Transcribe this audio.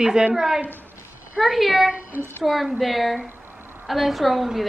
Season. I can ride her here and Storm there, and then Storm will be